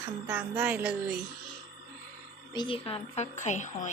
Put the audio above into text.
ทำตามได้เลย วิธีการฟักไข่หอย